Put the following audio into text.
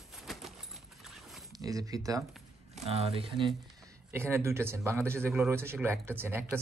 এই যে ফিতা, আর এখানে দুইটা চেন। বাংলাদেশে যেগুলো রয়েছে সেগুলো একটা চেন, একটা।